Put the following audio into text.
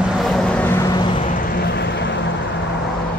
(no speech)